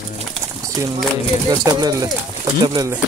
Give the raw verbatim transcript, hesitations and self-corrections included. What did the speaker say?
సీన్లు చేపలు వెళ్ళే చేపలు వెళ్ళే.